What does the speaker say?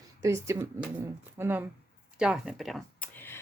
Тобто воно тягне прям.